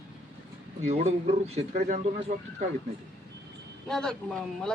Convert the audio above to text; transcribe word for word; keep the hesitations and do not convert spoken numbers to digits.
पण एवढं उग्र रूप शेतकऱ्याच्या आंदोलनाच्या बाबतीत का घेत नाही ते? नाही, आता म- मला.